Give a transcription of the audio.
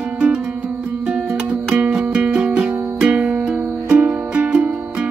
(no speech)